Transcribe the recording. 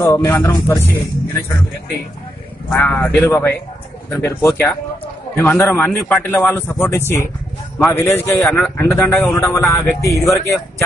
మేమందరం కలిసి నిర్ణయించినటువంటి వ్యక్తి డీలర్ బాబాయ్, అతని పేరు కోక్యా. మేమందరం అన్ని పార్టీల వాళ్ళు సపోర్ట్ ఇచ్చి మా విలేజ్ కి అండదండగా ఉండడం వల్ల ఆ వ్యక్తి ఇదివరకే.